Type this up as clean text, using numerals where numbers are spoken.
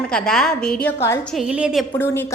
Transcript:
కదా, video call చేయలేదు ఎప్పుడు నీకు.